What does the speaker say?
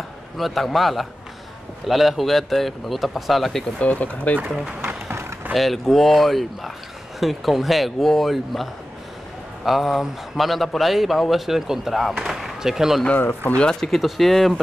No es tan mala. El área de juguetes, que me gusta pasar aquí con todos estos carritos. El Walmart. Con G, Walmart. Mami anda por ahí, vamos a ver si la encontramos. Chequen los Nerf. Cuando yo era chiquito siempre